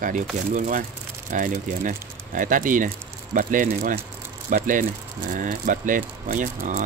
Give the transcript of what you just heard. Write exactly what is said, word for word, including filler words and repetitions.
Cả điều khiển luôn các bạn. Đấy, điều khiển này. Đấy, tắt đi này, bật lên này các bạn này, bật lên này. Đấy, bật lên các bác nhé. Đó.